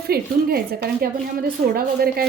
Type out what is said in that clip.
फेटून घ्यायचं, कारण की आपण ह्यामध्ये सोडा वगैरे काय.